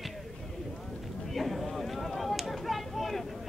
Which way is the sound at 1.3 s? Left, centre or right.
Centre.